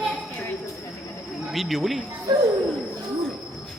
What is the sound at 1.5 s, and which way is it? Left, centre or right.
Speech, centre.